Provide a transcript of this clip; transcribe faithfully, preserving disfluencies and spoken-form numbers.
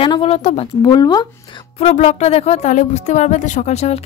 কেন বলো তো? বলবো, পুরো ব্লগটা দেখো, তাহলে বুঝতে পারবে যে সকাল সকাল।